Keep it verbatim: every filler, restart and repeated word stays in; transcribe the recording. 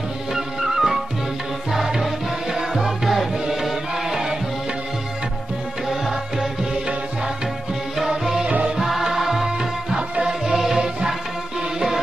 පිළිසරණය ඔබ වේ මෑණී. බුද්ධ අපගේ ශක්තිය වේවා, අපගේ ශක්තිය.